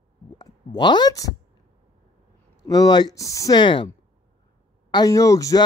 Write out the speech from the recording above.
What? They're like, Sam, I know exactly.